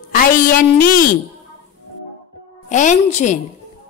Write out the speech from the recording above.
I N E. Engine.